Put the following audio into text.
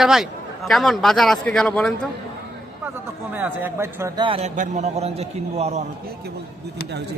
ভাই, কেমন বাজার আজকে গেল বলেন তো? বাজার তো কমে আছে, এক ভাই ছয়টা আর এক ভাই মনে করেন যে কিনবো আরো কি কেবল দুই তিনটা হয়েছে।